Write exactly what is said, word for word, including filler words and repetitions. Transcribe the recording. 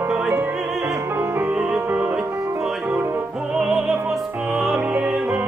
И унылой твою любовь воспоминаю.